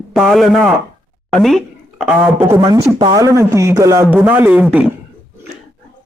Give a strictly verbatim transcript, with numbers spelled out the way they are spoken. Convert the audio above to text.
పాలన అని, ఆ, ఒక మంచి పాలనకి గల గుణాలు ఏంటి?